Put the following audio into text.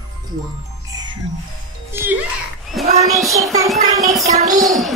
冠军。我们是疯狂的球迷。